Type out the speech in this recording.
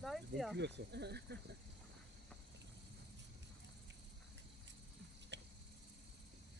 나이스야. 몸 풀렸어.